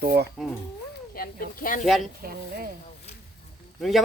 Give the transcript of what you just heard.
ตัว แขนเป็นแขน แขน แขนเลย มึงจะ